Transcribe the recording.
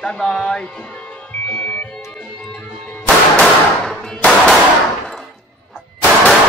Stand by.